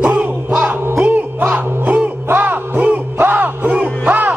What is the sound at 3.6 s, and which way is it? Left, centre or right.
Music, right.